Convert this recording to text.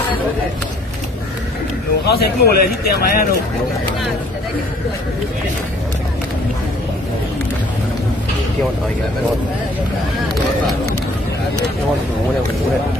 หนูเข้าเซ็ตหมู่เลยที่เตรียมไว้นะหนู เที่ยวหน่อยกันโยนหูเลยหูเลย